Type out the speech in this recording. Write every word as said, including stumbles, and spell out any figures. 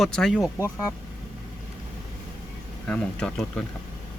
รถสายโยกบ่ครับ หาหม่องจอดรถก่อนครับ